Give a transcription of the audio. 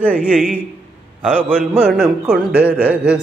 அவள் மனம் கொண்ட ரகசிய.